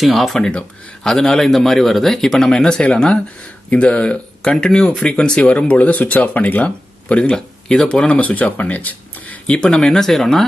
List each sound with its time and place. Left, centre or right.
0.0 s speech: centre
0.5 s speech: centre
1.1 s speech: centre; by 9.6 s left
9.6 s speech: centre